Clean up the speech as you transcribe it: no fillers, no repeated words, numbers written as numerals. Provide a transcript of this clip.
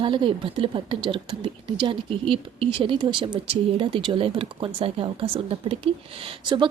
రకాలుగా ఇబ్బందులు పడటం జరుగుతుంది. నిజానికి ఈ శని దోషం వచ్చే ఏడాది జూలై వరకు కొనసాగే అవకాశం ఉన్నప్పటికీ శుభ.